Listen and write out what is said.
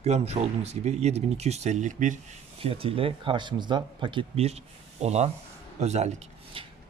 Görmüş olduğunuz gibi 7200 TL'lik bir fiyatı ile karşımızda paket 1 olan özellik.